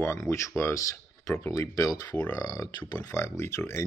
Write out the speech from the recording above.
One which was properly built for a 2.5 liter engine.